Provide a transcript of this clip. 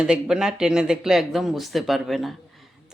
দেখবে না, টেনে দেখলে একদম বুঝতে পারবে না।